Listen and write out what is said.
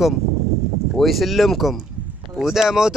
ويسلمكم ودام.